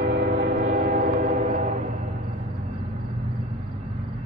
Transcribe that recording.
(no speech)